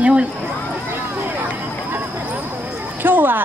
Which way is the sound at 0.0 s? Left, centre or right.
Right.